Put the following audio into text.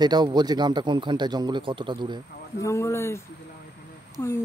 সেটাও বলছে গ্রামটা কোনখানটায়, জঙ্গলে কতটা দূরে? জঙ্গলে ওই।